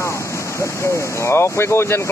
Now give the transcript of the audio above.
Oh, kowe kuncen.